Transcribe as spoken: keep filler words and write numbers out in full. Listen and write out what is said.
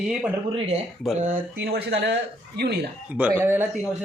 ही Pandharpur ready आहे. बरं. अं, तीन वर्ष झालं येऊन हिला. बरं. पहिल्या वेळेला तीन वर्ष.